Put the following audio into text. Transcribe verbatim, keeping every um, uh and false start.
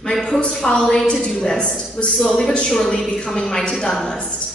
My post-holiday to-do list was slowly but surely becoming my to-done list.